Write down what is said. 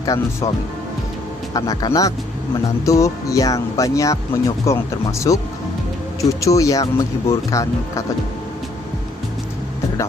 Suami, anak-anak, menantu yang banyak menyokong termasuk cucu yang menghiburkan, katanya.